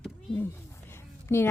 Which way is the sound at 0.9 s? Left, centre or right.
Centre.